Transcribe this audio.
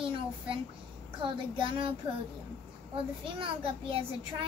Anal fin called a gonopodium, while the female guppy has a